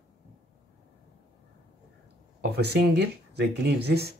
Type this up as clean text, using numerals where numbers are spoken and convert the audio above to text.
Of a single, they cleave this.